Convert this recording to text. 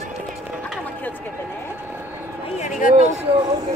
頭気をつけてね。はい、ありがとう。